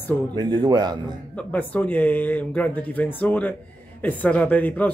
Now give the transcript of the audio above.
22 anni. Bastoni è un grande difensore e sarà per i prossimi.